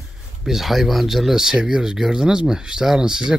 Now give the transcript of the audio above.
Biz hayvancılığı seviyoruz, gördünüz mü? İşte alın size.